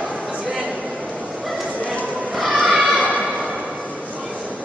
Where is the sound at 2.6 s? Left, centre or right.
Right.